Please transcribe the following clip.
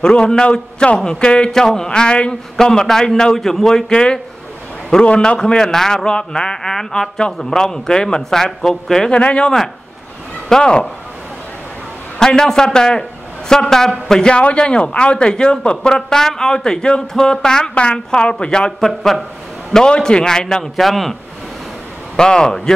រស់នៅចុះគេចុះឯង ក៏មិនដៃនៅជាមួយគេ រស់នៅគ្មានណារាប់ណាអាន អត់ចុះសម្រុងគេ មិនសែបគប់គេ ឃើញទេញោម? ក៏ហើយនឹងសុទ្ធតែប្រយោជន៍ញោម ឲ្យតែយើងប្រព្រឹត្តតាម ឲ្យតែយើងធ្វើតាម បានផលប្រយោជន៍ពិតពិត ដូចជាថ្ងៃហ្នឹងអញ្ចឹង។ បើ